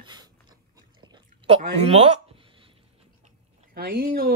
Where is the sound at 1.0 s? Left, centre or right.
Centre.